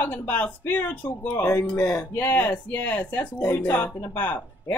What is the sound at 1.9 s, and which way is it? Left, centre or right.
Speech, left.